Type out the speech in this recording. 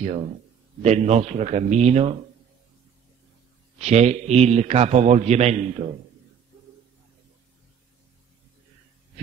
Del nostro cammino c'è il capovolgimento.